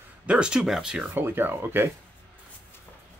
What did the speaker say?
There's two maps here. Holy cow, okay.